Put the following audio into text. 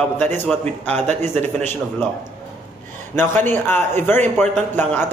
That is the definition of law. Now kani very important lang ato.